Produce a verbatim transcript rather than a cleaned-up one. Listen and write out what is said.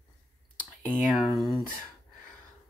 And